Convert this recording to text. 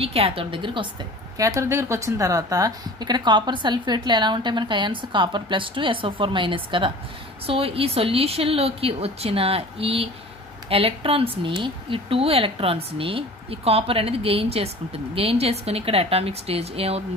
ఈ క్యాథోడ్ దగ్గరికి వస్తాయి. క్యాథోడ్ దగ్గరికి వచ్చిన తర్వాత ఇక్కడ కాపర్ సల్ఫేట్లు ఎలా ఉంటాయి మనకి ions? Copper +2 SO4- కదా. సో ఈ సొల్యూషన్లోకి వచ్చిన ఈ ఎలక్ట్రాన్స్ని, ఈ 2 ఎలక్ట్రాన్స్ని ఈ కాపర్ అనేది గెయిన్ చేసుకుంటుంది. గెయిన్ చేసుకుని ఇక్కడ అటామిక్ స్టేజ్ ఏమవుతుంది?